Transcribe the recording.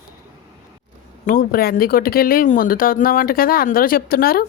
నువ్వు బ్రాందీ కొట్టుకెళ్ళి మందు తాగుతున్నావంట కదా, అందరూ చెప్తున్నారు.